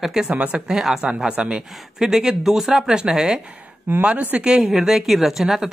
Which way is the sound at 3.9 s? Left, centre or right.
Right.